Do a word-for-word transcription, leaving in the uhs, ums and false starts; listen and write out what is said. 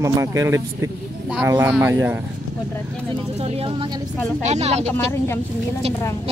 Memakai lipstick ala Maya. Kodratnya memang begitu. Kalau saya bilang kemarin jam sembilan berangkat.